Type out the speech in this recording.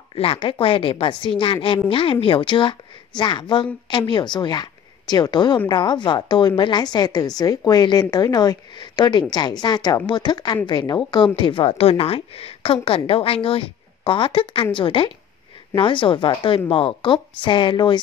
là cái que để bật xi nhan em nhá, em hiểu chưa? Dạ vâng, em hiểu rồi ạ. Chiều tối hôm đó vợ tôi mới lái xe từ dưới quê lên tới nơi. Tôi định chạy ra chợ mua thức ăn về nấu cơm thì vợ tôi nói, không cần đâu anh ơi, có thức ăn rồi đấy. Nói rồi vợ tôi mở cốp xe lôi.